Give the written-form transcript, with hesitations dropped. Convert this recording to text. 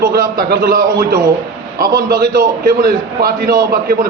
Program Takarjala ongoi tongo. Aboni bagwi to keboni party no ba keboni.